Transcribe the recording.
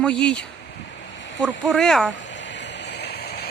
Моїй пурпуреа.